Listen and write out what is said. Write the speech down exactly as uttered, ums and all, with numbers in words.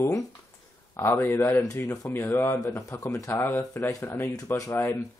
Aber ihr werdet natürlich noch von mir hören, werdet noch ein paar Kommentare vielleicht von anderen YouTuber schreiben.